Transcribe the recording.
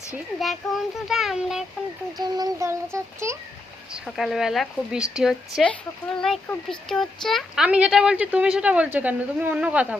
দেখো বন্ধুরা, আমরা এখন দুজন মিলে দোলা যাচ্ছি। সকালবেলা খুব বৃষ্টি হচ্ছে। সকালবেলায় খুব বৃষ্টি হচ্ছে। আমি যেটা বলছি তুমি সেটা বলছো কেন? তুমি অন্য কথা।